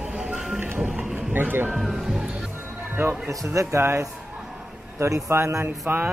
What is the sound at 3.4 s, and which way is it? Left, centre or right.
Speech, right.